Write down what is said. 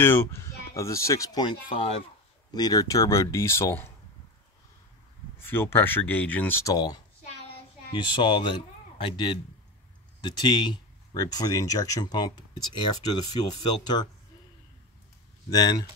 Two of the 6.5 liter turbodiesel fuel pressure gauge install. You saw that I did the T right before the injection pump. It's after the fuel filter. Then